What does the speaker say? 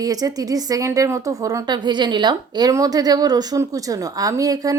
দিয়েছে। 30 সেকেন্ডের মতো ফোড়নটা ভেজে নিলাম। এর মধ্যে দেব রসুন কুচোনো। আমি এখানে